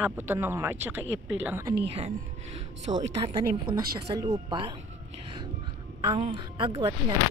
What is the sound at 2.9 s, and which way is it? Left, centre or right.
A woman's voice, centre.